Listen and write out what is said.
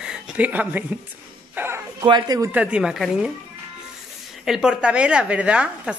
Pegamento. ¿Cuál te gusta a ti más, cariño? El portavelas, ¿verdad? Está